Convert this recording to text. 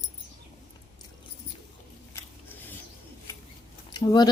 What